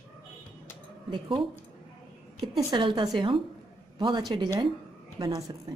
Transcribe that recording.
देखो कितने सरलता से हम बहुत अच्छे डिजाइन बना सकते हैं।